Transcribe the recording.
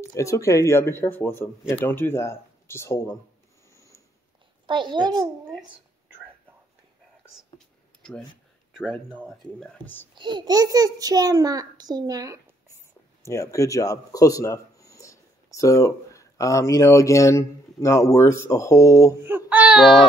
It's okay. You gotta be careful with them. Yeah, don't do that. Just hold them. But you don't. It's Drednaw VMAX. Drednaw VMAX. This is Drednaw VMAX. Yeah, good job. Close enough. So, you know, again, not worth a whole lot.